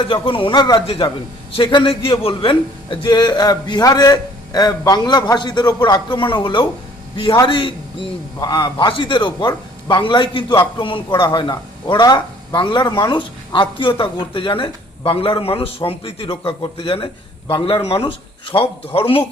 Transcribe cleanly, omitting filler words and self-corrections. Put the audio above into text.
যখন ওনার রাজ্যে যাবেন, সেখানে গিয়ে বলবেন যে বিহারে বাংলা ভাষীদের ওপর আক্রমণ হলেও বিহারি ভাষীদের ওপর বাংলায় কিন্তু আক্রমণ করা হয় না। ওরা বাংলার মানুষ আত্মীয়তা করতে জানে, বাংলার মানুষ সম্প্রীতি রক্ষা করতে জানে, বাংলার মানুষ সব ধর্ম।